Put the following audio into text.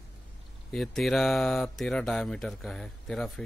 ये 13 डायमीटर का है, 13 फीट।